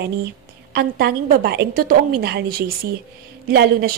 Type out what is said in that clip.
Jenny, ang tanging babaeng totoong minahal ni JC, lalo na siya.